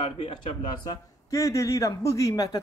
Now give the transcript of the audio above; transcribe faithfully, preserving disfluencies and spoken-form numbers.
Əkə bilərsən. Qeyd eləyirəm, bu qiymətə.